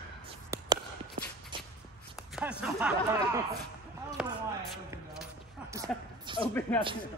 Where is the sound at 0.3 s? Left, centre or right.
Centre.